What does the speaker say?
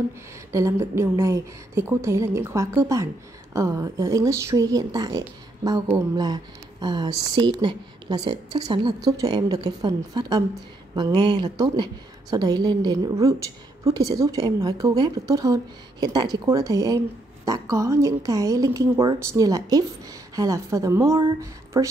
Để làm được điều này thì cô thấy là những khóa cơ bản ở English Tree hiện tại ấy, bao gồm là Seed này, là sẽ chắc chắn là giúp cho em được cái phần phát âm và nghe là tốt này. Sau đấy lên đến Root. Root thì sẽ giúp cho em nói câu ghép được tốt hơn. Hiện tại thì cô đã thấy em đã có những cái linking words như là if hay là furthermore, first.